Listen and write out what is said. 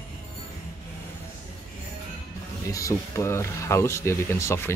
Ini super halus dia bikin softnya.